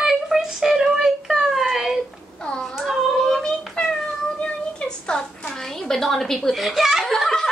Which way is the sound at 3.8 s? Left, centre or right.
Centre.